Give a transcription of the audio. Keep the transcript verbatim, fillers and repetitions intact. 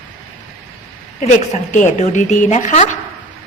เด็กๆสังเกตดูดีๆนะคะ